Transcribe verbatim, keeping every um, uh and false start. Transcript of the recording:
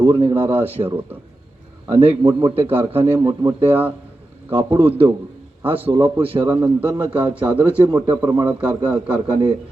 धूर निघणारा शहर होतं. अनेक मोठमोठे कारखाने, मोठमोठ्या कापड उद्योग हा सोलापूर शहरानंतर का चादरचे मोठ्या प्रमाणात कारखा कारखाने.